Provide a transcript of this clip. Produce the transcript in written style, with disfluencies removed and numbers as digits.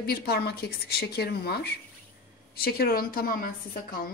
Bir parmak eksik şekerim var. Şeker oranı tamamen size kalmış.